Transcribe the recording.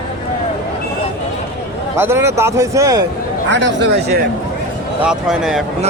ভাইজান, এটা দাঁত হয়েছে? আট আছে ভাই। দাঁত হয় নাই এখন।